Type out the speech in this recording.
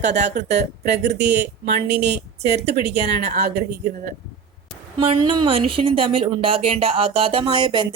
കഥാകൃത്ത് പ്രകൃതിയെ, മണ്ണിനെ ചേർത്ത് പിടിക്കാനാണ് ആഗ്രഹിക്കുന്നത്. മണ്ണും മനുഷ്യനും തമ്മിൽ ഉണ്ടാകേണ്ട അഗാധമായ ബന്ധ.